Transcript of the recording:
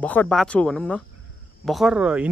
भर्खर बाछो भनौँ न, भर्खर।